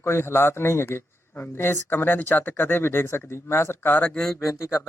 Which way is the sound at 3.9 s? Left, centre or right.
Left.